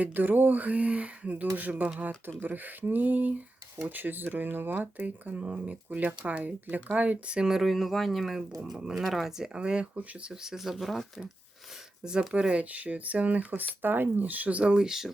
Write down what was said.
Дороги, дуже багато брехні, хочуть зруйнувати економіку, лякають, лякають цими руйнуваннями і бомбами наразі. Але я хочу це все забрати. Заперечую, це в них останнє, що залишилось.